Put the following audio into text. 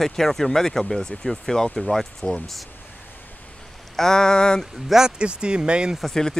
Take care of your medical bills if you fill out the right forms. And that is the main facility.